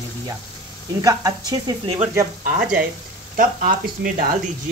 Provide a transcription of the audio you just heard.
दिया। इनका अच्छे से फ्लेवर जब आ जाए तब आप इसमें डाल दीजिए।